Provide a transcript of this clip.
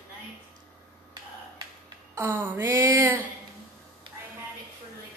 Night. Oh man. And I had it for like